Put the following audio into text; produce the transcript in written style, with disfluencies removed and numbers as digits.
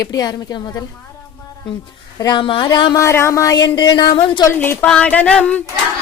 எப்படி ஆரம்பிக்கணும் முதல்ல? ராமா ராமா ராமா என்று நாமம் சொல்லி பாடணும்.